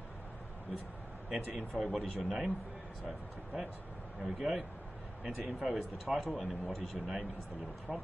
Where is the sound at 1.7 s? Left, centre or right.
Centre.